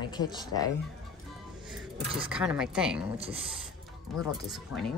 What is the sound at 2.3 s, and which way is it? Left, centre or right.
Speech, centre.